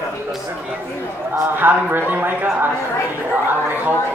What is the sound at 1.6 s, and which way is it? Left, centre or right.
Speech, right.